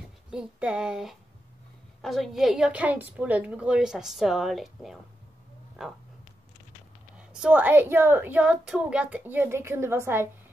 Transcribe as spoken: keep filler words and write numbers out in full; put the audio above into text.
Lite. Alltså jag, jag kan inte spola, det går ju så här sörligt när jag. Ja. Så eh, jag, jag tog att jag, det kunde vara så här.